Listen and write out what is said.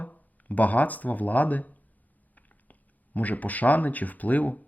Багатства, влади, може, пошани чи впливу.